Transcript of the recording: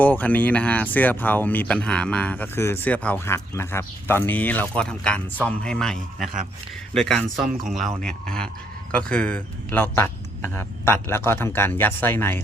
คันนี้นะฮะเสื้อเพลามีปัญหามาก็คือเสื้อเพลาหักนะครับ ตอนนี้เราก็ทำการซ่อมให้ใหม่นะครับ โดยการซ่อมของเราเนี่ยนะฮะก็คือเราตัดนะครับ ตัดแล้วก็ทำการยัดไส้ใน